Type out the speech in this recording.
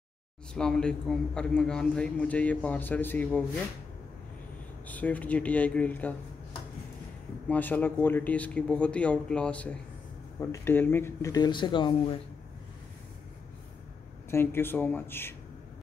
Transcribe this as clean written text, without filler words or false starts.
अस्सलाम वालेकुम अरमगान भाई, मुझे ये पार्सल रिसीव हो गया स्विफ्ट GTI grill का। माशाल्लाह क्वालिटी इसकी बहुत ही आउट क्लास है और डिटेल से काम हुआ है। Thank you so much.